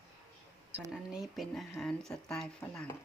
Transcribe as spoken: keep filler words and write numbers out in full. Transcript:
ส่วนอันนี้เป็นอาหารสไตล์ฝรั่ง